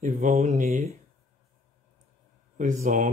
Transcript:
E vou unir os ombros.